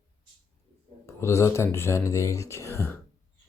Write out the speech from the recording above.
Bu oda zaten düzenli değildi ki.